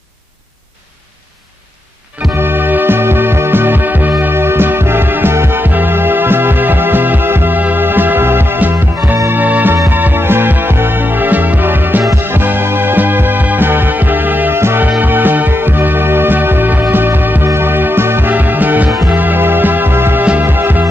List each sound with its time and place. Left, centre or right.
2.3 s music: right
14.8 s music: right